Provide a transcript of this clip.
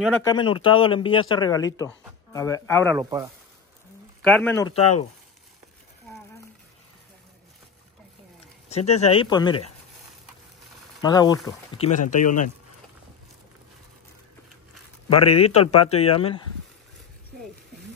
Señora Carmen Hurtado le envía este regalito. A ver, ábralo para. Carmen Hurtado. Siéntese ahí, pues mire. Más a gusto. Aquí me senté yo en él. Barridito el patio ya, mire. Sí.